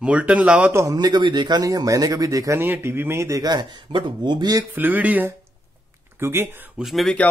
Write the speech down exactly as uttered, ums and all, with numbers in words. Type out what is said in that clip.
Molten लावा तो हमने कभी देखा नहीं है, मैंने कभी देखा नहीं है, टीवी में ही देखा है, बट वो भी एक फ्लूइड ही है, क्योंकि उसमें भी क्या।